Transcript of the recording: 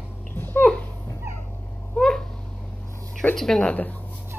Что тебе надо?